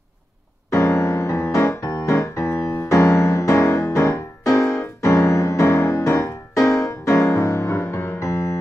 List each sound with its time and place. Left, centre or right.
0.7 s music: left